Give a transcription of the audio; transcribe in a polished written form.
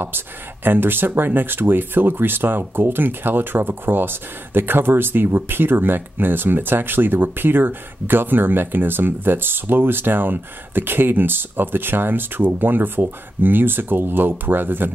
And they're set right next to a filigree-style golden Calatrava cross that covers the repeater mechanism. It's actually the repeater governor mechanism that slows down the cadence of the chimes to a wonderful musical lope rather than